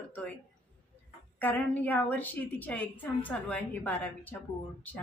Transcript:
करतोय, कारण यावर्षी तिच्या एक्झाम चालू आहे 12वीच्या बोर्डच्या.